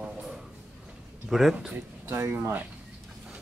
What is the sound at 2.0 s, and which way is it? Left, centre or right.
Speech, right.